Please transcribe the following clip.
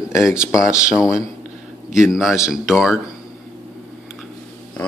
Egg spots showing, getting nice and dark.